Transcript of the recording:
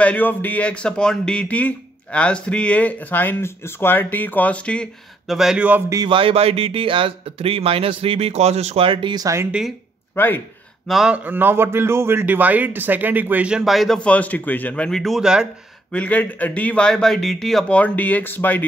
Value of dx upon dt as 3a sin square t cos t, the value of dy by dt as 3 minus 3b cos square t sin t, right? Now what we'll do, we'll divide second equation by the first equation. When we do that, we'll get dy by dt upon dx by